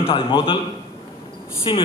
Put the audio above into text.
Model, similar.